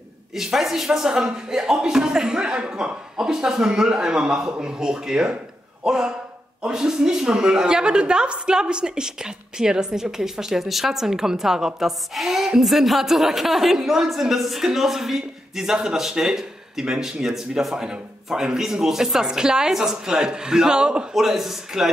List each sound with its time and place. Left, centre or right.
0.3 s a woman's voice: centre; by 21.1 s right
21.1 s a woman's voice: centre